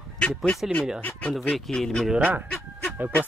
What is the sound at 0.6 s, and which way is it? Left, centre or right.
Speech, centre.